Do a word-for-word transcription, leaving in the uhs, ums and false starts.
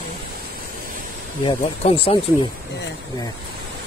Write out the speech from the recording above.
Yeah, but Constantinople. Yeah. Yeah.